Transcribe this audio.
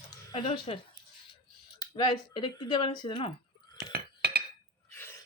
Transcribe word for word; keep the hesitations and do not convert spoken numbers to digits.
এটাও শেষ। গাইস, এটা কি দিয়ে বানাইছি জানো?